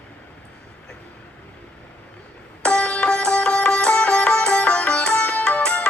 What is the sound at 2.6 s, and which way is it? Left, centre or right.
Sitar, left.